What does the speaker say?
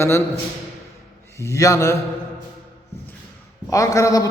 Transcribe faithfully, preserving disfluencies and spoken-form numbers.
Yanı. Ankara'da bu.